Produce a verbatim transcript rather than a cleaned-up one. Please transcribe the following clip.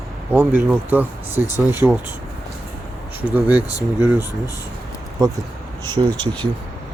on bir nokta seksen iki volt. Şurada V kısmını görüyorsunuz. Bakın şöyle çekeyim.